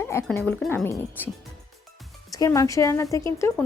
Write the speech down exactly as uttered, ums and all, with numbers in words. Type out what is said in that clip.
এখন এগুলোকে নামিয়ে নিচ্ছি। আজকের মাংসের রান্নাতে কিন্তু কোনো